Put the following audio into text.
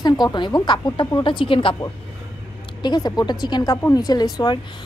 Cotton এবং কাপড়টা পুরোটা চিকেন কাপড়, ঠিক আছে? পুরোটা চিকেন কাপড়, নিচে লেস ওয়ার্ক।